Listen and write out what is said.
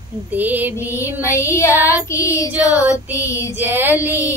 देवी मैया की ज्योति जली।